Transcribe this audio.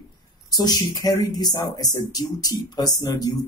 So she carried this out as a duty, personal duty.